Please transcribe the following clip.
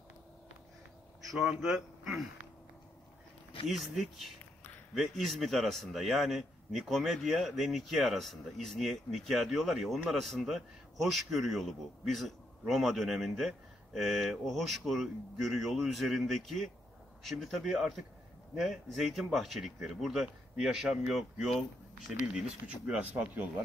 Şu anda İznik ve İzmit arasında, yani Nikomedia ve Nikea arasında, İznik'e Nikea diyorlar ya, onun arasında hoşgörü yolu bu. Biz Roma döneminde o hoşgörü yolu üzerindeki, şimdi tabii artık ne? Zeytin bahçelikleri. Burada bir yaşam yok, yol, işte bildiğiniz küçük bir asfalt yol var.